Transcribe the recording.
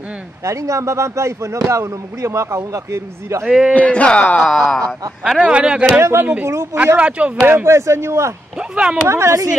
Nali ngamba bampe iPhone nogaawo nomuguliremu akawunga k'eruzira. Ate wali oyagala nkulimbe. Ate lwaki ovaamu? Nekwesonyiwa. Tovaamu. Kubanga nali.